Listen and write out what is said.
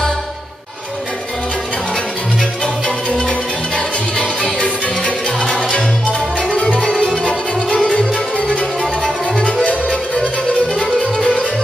(no speech)